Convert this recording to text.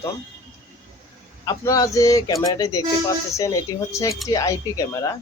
আপনারা যে ক্যামেরাটি দেখতে পাচ্ছেন এটি হচ্ছে একটি আইপি ক্যামেরা।